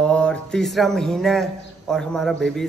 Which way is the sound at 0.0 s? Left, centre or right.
Centre.